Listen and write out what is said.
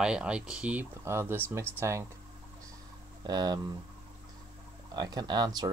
I keep this mixed tank? I can answer.